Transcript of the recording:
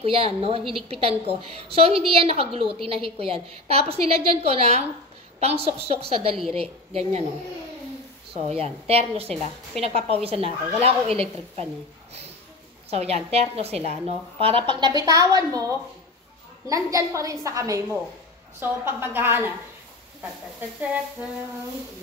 Ko yan, no? Hinigpitan ko. So, hindi yan nakaglue, tinahi ko yan. Tapos, nilagyan ko ng pangsuksok sa daliri. Ganyan, no? So, yan. Terno sila. Pinagpapawisan na ako. Wala akong electric pan, eh. So, yan. Terno sila, no? Para pag nabitawan mo, nandyan pa rin sa kamay mo. So, pag maghahanap, ta-ta-ta-ta-ta.